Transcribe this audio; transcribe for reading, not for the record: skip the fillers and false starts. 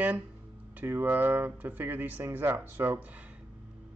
To figure these things out. So.